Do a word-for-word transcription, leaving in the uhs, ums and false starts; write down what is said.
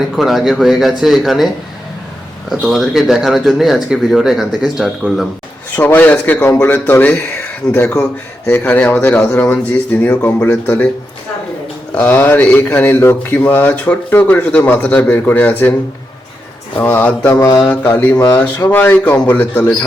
অনেকক্ষণ আগে হয়ে গেছে এখানে, তোমাদেরকে দেখানোর জন্যই আজকে ভিডিওটা এখান থেকে স্টার্ট করলাম। সবাই আজকে কম্বলের তলে, দেখো এখানে আমাদের রাধারমনজি তিনিও কম্বলের তলে, আর এখানে লক্ষ্মী মা ছোট্ট করে শুধু মাথাটা বের করে আছেন, আমার আদ্যা মা, কালী মা সবাই কম্বলের তলে।